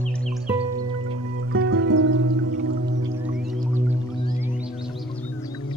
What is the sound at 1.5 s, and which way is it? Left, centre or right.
Music, right.